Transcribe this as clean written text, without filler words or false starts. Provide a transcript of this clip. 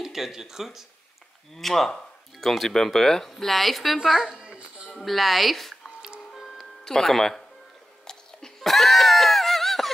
Kent je het goed? Mwah. Komt die bumper, hè? Blijf, bumper. Blijf. Doe Pak hem maar.